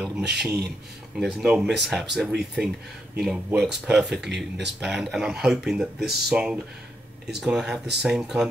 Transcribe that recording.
Machine. And there's no mishaps. Everything, you know, works perfectly in this band, and I'm hoping that this song is going to have the same kind